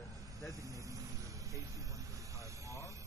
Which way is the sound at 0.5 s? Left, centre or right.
Right.